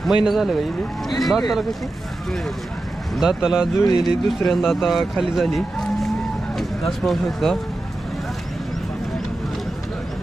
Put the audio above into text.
महिना झाला का इली? दाताला कशी? दाताला जुळलेली, दुसऱ्यांदा आता खाली झाली. कास पाहू शकता.